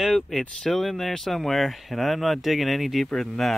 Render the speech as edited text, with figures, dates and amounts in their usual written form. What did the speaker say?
Nope, it's still in there somewhere, and I'm not digging any deeper than that.